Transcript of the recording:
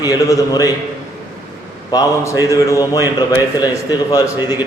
70 முறை பாவம் செய்து விடுவோமோ என்ற பயத்தில் இஸ்திக்ஃபார் செய்துகிட்டு.